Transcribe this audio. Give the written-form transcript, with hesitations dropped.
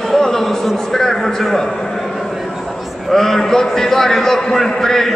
Follow, un subscribe, un ceva. În continuare, locul 3.